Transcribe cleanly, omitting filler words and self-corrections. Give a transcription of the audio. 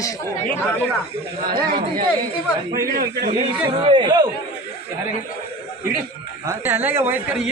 आला का?